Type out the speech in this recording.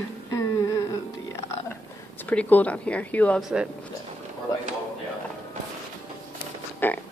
And yeah, it's pretty cool down here. He loves it. All right.